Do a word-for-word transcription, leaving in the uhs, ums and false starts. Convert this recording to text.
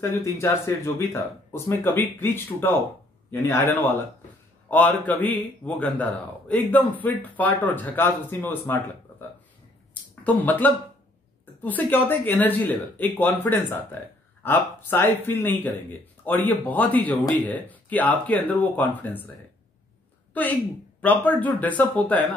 का जो तीन चार सेट जो भी था उसमें कभी क्रीच टूटा हो यानी आयरन वाला, और कभी वो गंदा रहा हो, एकदम फिट फाट और झकास, उसी में वो स्मार्ट लगता था। तो मतलब उससे क्या होता है, एक एनर्जी लेवल, एक कॉन्फिडेंस आता है, आप साई फील नहीं करेंगे। और ये बहुत ही जरूरी है कि आपके अंदर वो कॉन्फिडेंस रहे। तो एक प्रॉपर जो ड्रेसअप होता है ना।